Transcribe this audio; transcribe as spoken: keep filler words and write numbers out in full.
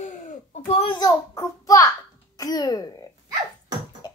Rapunzel, good.